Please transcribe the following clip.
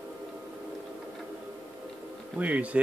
Where is